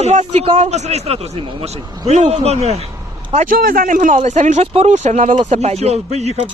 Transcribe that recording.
Від вас тікав? У нас реєстратор знімав в машині. Били мене. А чого ви за ним гналися? Він щось порушив на велосипеді. Нічого, би їхав.